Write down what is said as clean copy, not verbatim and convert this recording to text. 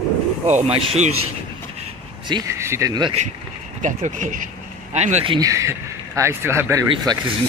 Oh, my shoes. See, she didn't look. That's okay. I'm looking. I still have better reflexes than